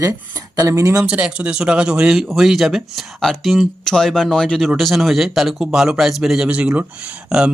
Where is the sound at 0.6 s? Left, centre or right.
Right.